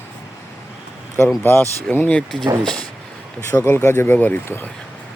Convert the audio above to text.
কারণ বাঁশ এমনই একটি জিনিস, সকল কাজে ব্যবহৃত হয়।